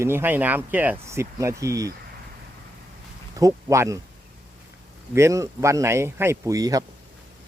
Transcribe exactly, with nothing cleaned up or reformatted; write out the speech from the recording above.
นี้ให้น้ำแค่ สิบ นาที ทุกวัน เว้นวันไหนให้ปุ๋ยครับ